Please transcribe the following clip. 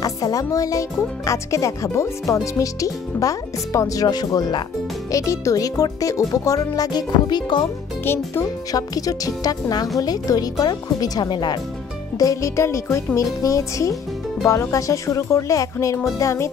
আসসালামু আলাইকুম। আজকে দেখাবো স্পঞ্জ মিষ্টি বা স্পঞ্জ রসগোল্লা। এটি তৈরি করতে উপকরণ লাগে খুবই কম, কিন্তু সবকিছু ঠিকঠাক না হলে তৈরি করা খুবই ঝামেলার। 1.5 litre liquid milk নিয়েছি। বলক আসা শুরু করলে এখন এর মধ্যে আমি